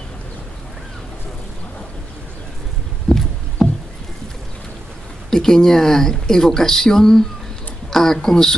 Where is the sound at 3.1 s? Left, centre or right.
Centre.